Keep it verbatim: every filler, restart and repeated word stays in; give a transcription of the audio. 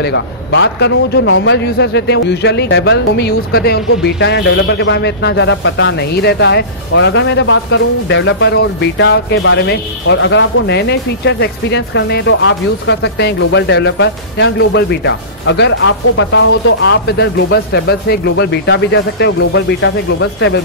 मिलेगा। बात करूं जो नॉर्मल यूजर्स रहते हैं, यूजुअली स्टेबल को भी यूज करते हैं, उनको बीटा या डेवलपर के बारे में इतना ज़्यादा पता नहीं रहता है। और अगर मैं तो बात करूं डेवलपर और बीटा के बारे में, और अगर आपको नए नए फीचर्स एक्सपीरियंस करने हैं तो आप यूज़ कर सकते हैं ग्लोबल डेवलपर या ग्लोबल बीटा। अगर आपको पता हो तो आप इधर ग्लोबल स्टेबल से ग्लोबल बीटा भी जा सकते हो, ग्लोबल बीटा से ग्लोबल स्टेबल।